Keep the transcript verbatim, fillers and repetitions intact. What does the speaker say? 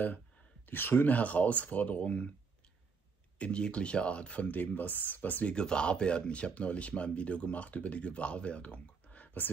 Die schöne Herausforderung in jeglicher Art von dem, was, was wir gewahr werden. Ich habe neulich mal ein Video gemacht über die Gewahrwerdung. Was